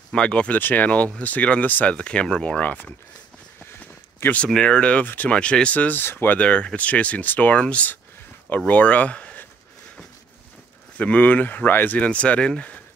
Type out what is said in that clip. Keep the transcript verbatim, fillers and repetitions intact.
My goal for the channel is to get on this side of the camera more often. Give some narrative to my chases, whether it's chasing storms, aurora, the moon rising and setting.